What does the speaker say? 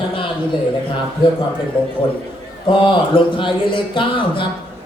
ด้านหน้านี้เลยนะครับ เพื่อความเป็นมงคล ก็ลงท้ายด้วยเลข 9 ครับ